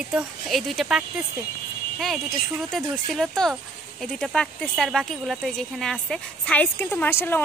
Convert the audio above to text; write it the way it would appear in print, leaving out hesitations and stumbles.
তো এই দুইটা পাকতেছে, হ্যাঁ এই দুইটা শুরুতে ধরছিল তো এই দুইটা পাকতেছে, আর বাকিগুলো তো এই যেখানে আছে। সাইজ কিন্তু মাশাআল্লাহ।